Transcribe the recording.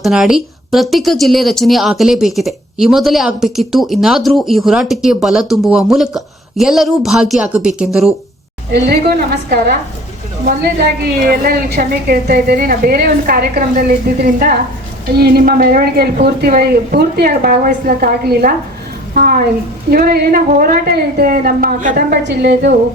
ಮಾತನಾಡಿ, ಪ್ರತ್ಯೇಕ ಜಿಲ್ಲೆ ರಚನೆ ಆಗಲೇಬೇಕಿದೆ. ಈ ಮೊದಲೇ ಆಗಬೇಕಿತ್ತು. ಇನ್ನಾದರೂ ಈ ಹೋರಾಟಕ್ಕೆ ಬಲ ತುಂಬುವ ಮೂಲಕ ಎಲ್ಲರೂ ಭಾಗಿಯಾಗಬೇಕೆಂದರು. ಎಲ್ರಿಗೂ ನಮಸ್ಕಾರ. ಮೊದಲನೇದಾಗಿ ಎಲ್ಲರಲ್ಲಿ ಕ್ಷಮೆ ಕೇಳ್ತಾ ಇದ್ದೇನೆ. ನಾನು ಬೇರೆ ಒಂದು ಕಾರ್ಯಕ್ರಮದಲ್ಲಿ ಇದ್ದಿದ್ದರಿಂದ ಈ ನಿಮ್ಮ ಮೆರವಣಿಗೆಯಲ್ಲಿ ಪೂರ್ತಿಯಾಗಿ ಭಾಗವಹಿಸ್ಲಿಕ್ಕಾಗಲಿಲ್ಲ. ಇವರ ಏನೋ ಹೋರಾಟ ಇದೆ ನಮ್ಮ ಕದಂಬ ಜಿಲ್ಲೆದು.